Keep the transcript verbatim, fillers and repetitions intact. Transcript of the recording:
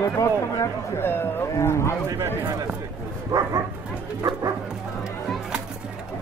They're both coming after you. Stay back behind that stick, please.